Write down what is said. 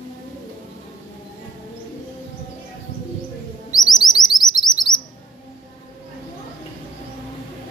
(no speech)